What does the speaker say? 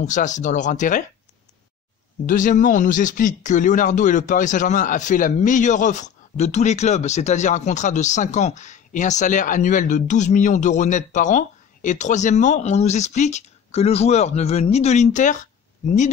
Donc ça, c'est dans leur intérêt. Deuxièmement, on nous explique que Leonardo et le Paris Saint-Germain a fait la meilleure offre de tous les clubs, c'est-à-dire un contrat de 5 ans et un salaire annuel de 12 millions d'euros net par an. Et troisièmement, on nous explique que le joueur ne veut ni de l'Inter, ni de